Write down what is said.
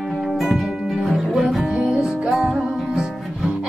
Picnic with his girls.